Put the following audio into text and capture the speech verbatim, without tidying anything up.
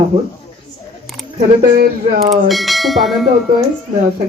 आहोत. खरं तर अ, खूप आनंद होतोय. अ,